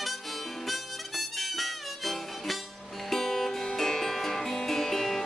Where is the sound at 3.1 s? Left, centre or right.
Centre.